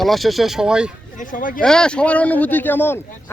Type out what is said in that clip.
খেলা শেষে সবাই, সবার অনুভূতি কেমন?